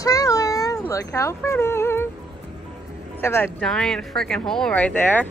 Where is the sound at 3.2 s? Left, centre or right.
Centre.